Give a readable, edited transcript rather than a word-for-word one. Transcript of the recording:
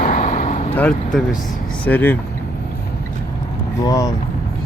Tertemiz, serin, doğal.